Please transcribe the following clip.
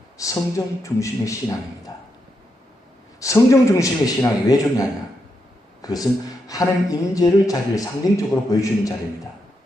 성정 중심의 신앙입니다. 성정 중심의 신앙이 왜 중요하냐? 그것은 하나님 임재를 자리를 상징적으로 보여주는 자리입니다.